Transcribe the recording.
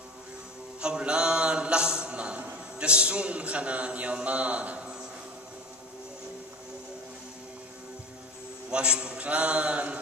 Hablan lakhma dasun khanan yalmana. Washpuklan.